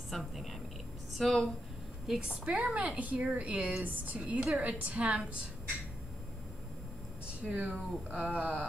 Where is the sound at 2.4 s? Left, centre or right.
Right.